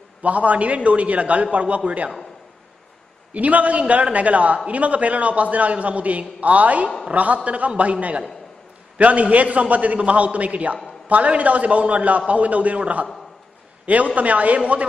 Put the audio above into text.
වහවහ නිවෙන්න ඕනි කියලා ගල් පඩුවක් උඩට යනවා. ඉනිමගකින් ගලට නැගලා ඉනිමග පෙරලනවා පස් දෙනාගේම සම්මුතියෙන් ආයි රහත් වෙනකම් බහින්නේ නැහැ ගලේ. පින්වත්නි, හේතු සම්පත්තිය තිබ්බ මහා උත්තමයෙක් හිටියා. පළවෙනි දවසේ බවුන් වඩලා පහුවෙනිදා උදේ වෙනකොට රහත්. ඒ උත්තමයා ඒ මොහොතේ.